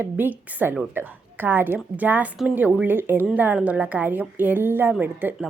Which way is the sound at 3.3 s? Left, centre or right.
Right.